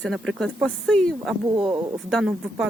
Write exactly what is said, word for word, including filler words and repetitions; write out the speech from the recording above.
Наприклад, пасив, або в даному випадку.